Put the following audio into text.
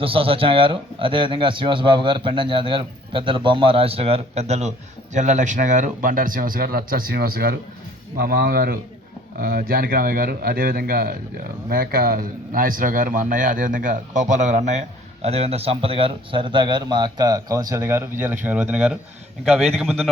దుస్సా సత్యనారాయణ గారు, అదేవిధంగా శ్రీనివాస్ బాబు గారు, పెండం జాతి గారు, పెద్దలు బొమ్మ రాజేశ్వర గారు, పెద్దలు జల్ల లక్ష్మణ గారు, బండారు శ్రీనివాస్ గారు, రచ్చ శ్రీనివాస్ గారు, మా మామగారు జానకిరామయ్య గారు, అదేవిధంగా మేక నాగేశ్వరరావు గారు మా అన్నయ్య, అదేవిధంగా గోపాలరావు గారు అన్నయ్య, అదేవిధంగా సంపద గారు, సరిత గారు, మా అక్క కౌన్సిలర్ గారు, విజయలక్ష్మి గారు, వదిన గారు, ఇంకా వేదిక ముందున్న.